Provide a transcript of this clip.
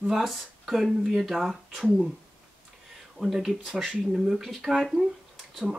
Was können wir da tun? Und da gibt es verschiedene Möglichkeiten. Zum